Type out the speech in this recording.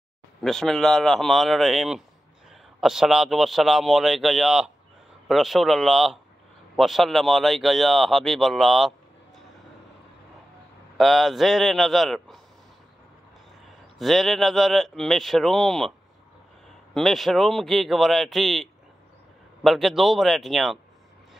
बिस्मिल्लाहिर्रहमानिर्रहीम। अस्सलातु वस्सलामु अलैका या रसूल अल्लाह वसल्लम अलैका या हबीब अल्लाह। ज़ेर नज़र मशरूम की एक वैरायटी, बल्कि दो वैरायटियाँ।